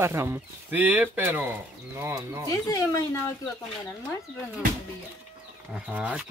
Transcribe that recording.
Ramos. Sí, pero no. Sí, se imaginaba que iba a comer almuerzo, pero no sabía. Ajá.